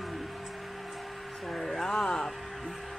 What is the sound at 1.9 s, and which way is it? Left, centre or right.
Music, centre.